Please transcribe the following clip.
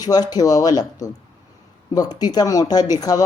विश्वास ठेवावा लागतो. भक्तीचा मोठा दिखावा.